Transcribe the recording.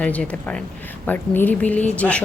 যেতে পারেন, বাট নিরিবিলি যেসব।